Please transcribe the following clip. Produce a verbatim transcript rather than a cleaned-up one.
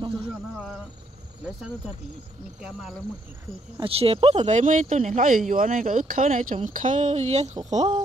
À chị bố thằng đấy mới tôi này lo gì này cái khớ này trồng khớ gì khó.